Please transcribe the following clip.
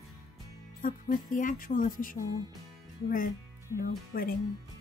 Up with the actual official red, you know, wedding.